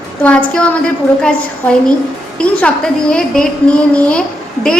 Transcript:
তো আজকেও আমাদের পুরো কাজ হয়নি। 3 সপ্তাহ দিয়ে ডেট নিয়ে নিয়ে ডেট।